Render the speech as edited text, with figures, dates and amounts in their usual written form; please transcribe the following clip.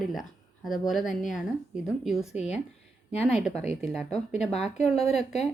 അതുപോലെ തന്നെയാണ് ഇതും യൂസ് ചെയ്യാൻ ഞാനായിട്ട് പറയത്തില്ല കേട്ടോ. പിന്നെ ബാക്കിയുള്ളവരൊക്കെ.